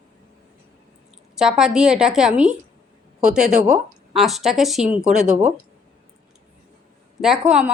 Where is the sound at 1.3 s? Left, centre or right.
Centre.